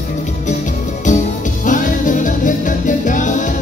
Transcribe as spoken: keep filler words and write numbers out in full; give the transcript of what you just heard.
Ay, de la.